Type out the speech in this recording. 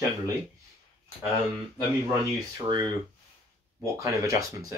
Generally, let me run you through what kind of adjustments it